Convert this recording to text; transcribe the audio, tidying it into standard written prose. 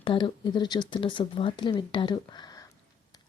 ఎదురు చూస్తున్న శుభవార్తలు వింటారు.